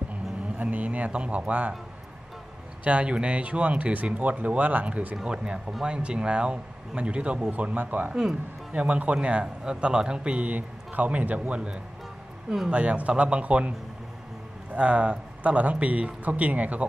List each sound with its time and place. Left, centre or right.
0.6 s speech: right
2.8 s speech: centre
8.1 s speech: centre
8.7 s speech: centre